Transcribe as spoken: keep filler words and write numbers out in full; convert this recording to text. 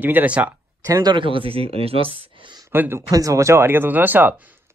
てみたでした。チャンネル登録をぜひお願いします。本日もご視聴ありがとうございました。